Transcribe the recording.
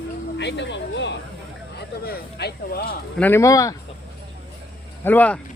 ಅಣ್ಣ, ನಿಮ್ಮವ ಅಲ್ವಾ?